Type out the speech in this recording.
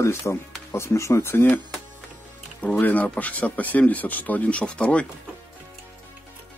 Там по смешной цене, рублей, наверное, по 60, по 70, что один, что второй.